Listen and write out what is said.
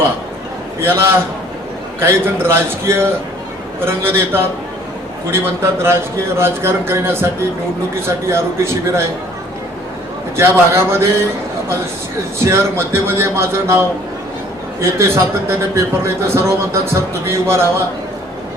याला काही जण राजकीय रंग देतात, कुणी म्हणतात राजकीय राजकारण करण्यासाठी, निवडणुकीसाठी आरोग्य शिबिर आहे. ज्या भागामध्ये माझं शहर मध्यमध्ये माझं नाव येते सातत्याने पेपरला येतं, सर्व म्हणतात, सर तुम्ही उभा राहा.